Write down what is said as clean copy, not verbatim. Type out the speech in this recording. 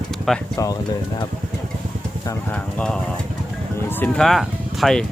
ไปต่อกันเลยนะครับ ทางก็ มีสินค้าไทย